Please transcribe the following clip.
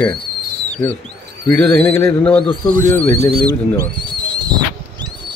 है। वीडियो देखने के लिए धन्यवाद दोस्तों, वीडियो भेजने के लिए भी धन्यवाद।